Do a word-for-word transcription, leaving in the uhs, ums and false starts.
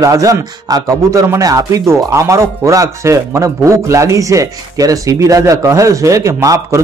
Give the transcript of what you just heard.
રાજન, આ કબૂતર મને આપી દો, આ મારો ખોરાક છે, મને ભૂખ લાગી છે. ત્યારે સીબી રાજા કહે છે કે માફ કરજો.